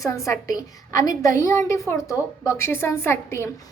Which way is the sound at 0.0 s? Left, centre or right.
Left.